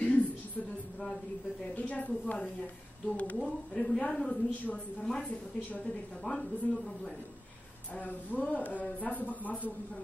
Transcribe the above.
692 БТ до часу укладення договору регулярно розміщувалася інформація про те, що АТ «Дельтабанк» визнано проблемним в засобах масових інформації.